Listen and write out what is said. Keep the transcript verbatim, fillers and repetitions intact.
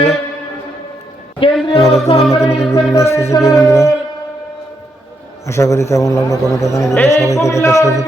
তোমাদের জন্য নতুন নতুন ভিডিও নিয়ে আসতেছি প্রিয় বন্ধুরা। আশা করি কেমন লাগলো কমেন্টে জানিয়ে দিবে, সবাইকে দেখার সুযোগ।